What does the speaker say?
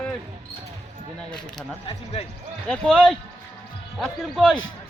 ঝিনাইগাতী থানার। এ কই আইসক্রিম কই?